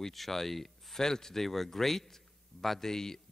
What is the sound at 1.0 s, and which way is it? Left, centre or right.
A man's voice, centre.